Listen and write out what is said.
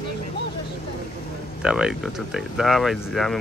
Dawaj go tutaj, dawaj, damy.